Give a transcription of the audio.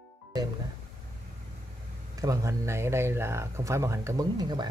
Xem nè. Cái màn hình này ở đây là không phải màn hình cảm ứng nha các bạn.